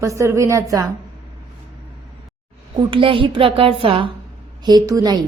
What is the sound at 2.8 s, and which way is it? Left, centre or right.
A woman's voice, right.